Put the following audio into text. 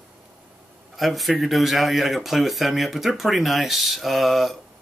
I haven't figured those out yet. I got to play with them yet, but they're pretty nice.